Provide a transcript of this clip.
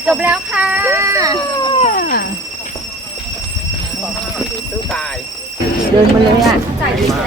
จบแล้วค่ะ เดินมาเลยอ่ะ